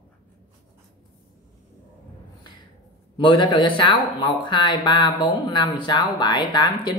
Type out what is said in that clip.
10 ta trừ cho 6, 1 2 3 4 5 6 7 8 9.